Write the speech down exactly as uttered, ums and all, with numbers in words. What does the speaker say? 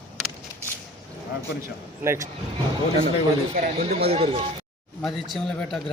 Next. మాది చీమలపేట.